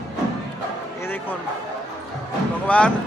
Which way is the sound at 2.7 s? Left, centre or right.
Centre.